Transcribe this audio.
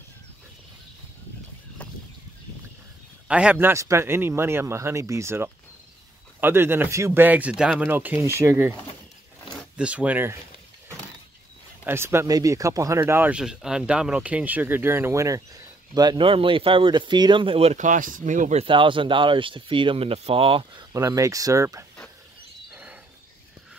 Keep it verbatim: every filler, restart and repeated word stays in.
I have not spent any money on my honeybees at all, other than a few bags of Domino cane sugar this winter. I spent maybe a couple hundred dollars on Domino cane sugar during the winter. But normally, if I were to feed them, it would have cost me over a thousand dollars to feed them in the fall when I make syrup.